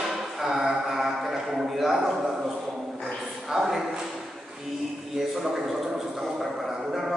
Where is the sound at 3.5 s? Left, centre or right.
Centre.